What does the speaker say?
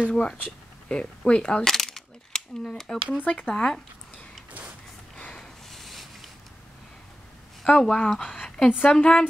Just watch it. Wait, I'll show that later. And then it opens like that. Oh wow. And sometimes